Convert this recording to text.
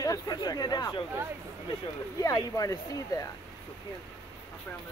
This for a second. I'll show this. Let me show this. Yeah, you want to see that. So Ken, I found this.